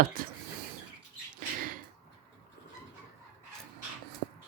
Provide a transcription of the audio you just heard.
At.